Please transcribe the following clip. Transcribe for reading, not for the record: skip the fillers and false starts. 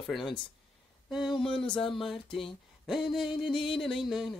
Fernandes. É, Humanos a Marte.